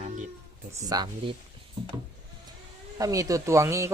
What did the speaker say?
3 ลิตร 3 ลิตร ถ้ามีตัวตวงนี่